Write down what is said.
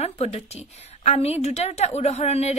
পদ্ধতি। আমি দুটা দুটা উদাহৰণেৰে।